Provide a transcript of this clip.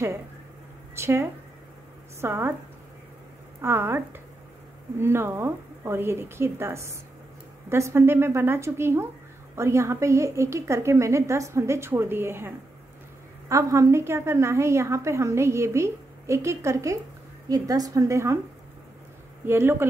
6 6 7 8 9 और ये देखिए 10 फंदे मैं बना चुकी हूँ। और यहाँ पे ये एक एक करके मैंने 10 फंदे छोड़ दिए हैं। अब हमने क्या करना है, यहाँ पे हमने ये भी एक एक करके ये 10 फंदे हम येलो कलर।